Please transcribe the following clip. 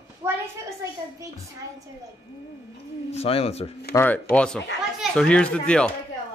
What if it was like a big silencer, like... Silencer. All right, awesome. So here's the deal.